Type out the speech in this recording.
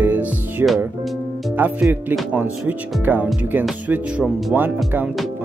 Is here, after you click on switch account, you can switch from one account to